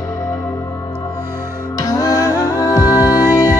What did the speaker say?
I